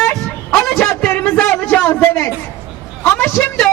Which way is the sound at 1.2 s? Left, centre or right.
Centre.